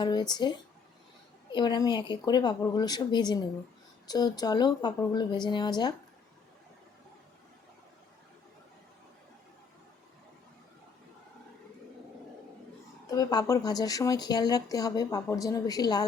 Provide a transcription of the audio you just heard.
রয়েছে। এবার আমি এক এক করে পাঁপড়গুলো সব ভেজে নেব। চলো পাঁপড়গুলো ভেজে নেওয়া যাক। তবে পাঁপড় ভাজার সময় খেয়াল রাখতে হবে পাঁপড় যেন বেশি লাল।